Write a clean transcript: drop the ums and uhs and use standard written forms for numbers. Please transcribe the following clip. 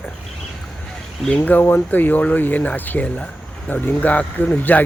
ಲಿಂಗವಂತೂ ಏಳು ಏನು ನಾಚಿಕೆ ಇಲ್ಲ. ನಾವು ಲಿಂಗ ಹಾಕಿ ನಿಜ.